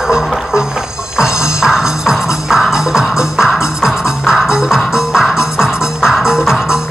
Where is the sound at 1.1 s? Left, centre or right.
Centre.